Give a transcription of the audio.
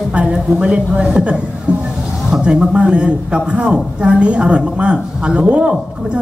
ไปเลยกูไม่เล่นด้วย ขอบใจมากๆเลยกับข้าวจานนี้อร่อยมาก ฮัลโหล ๆข้าพเจ้า